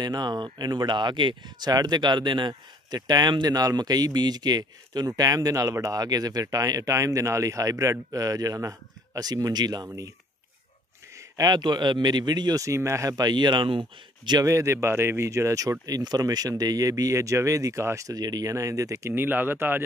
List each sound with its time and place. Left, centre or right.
0.0 s speech: right
6.4 s speech: right
11.1 s a man's voice: right
12.6 s speech: right
13.1 s a man's voice: right
14.4 s speech: right
15.8 s speech: right
19.1 s speech: right